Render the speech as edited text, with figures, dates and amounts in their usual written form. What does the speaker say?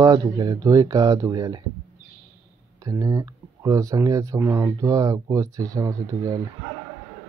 འདུག་ཡ་ལེ། རྡོའི་ཀ་འདུག་ཡ་ལེ། དེ་ནས་པུ་ར་སངས་རྒྱས་ཚང་མ་རྡོ་བརྐོས་ཏེ་བཞེངས་སེ་འདུག་ཡ་ལེ།